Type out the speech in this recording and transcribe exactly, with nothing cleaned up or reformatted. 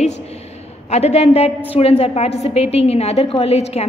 Other than that, students are participating in other college campuses.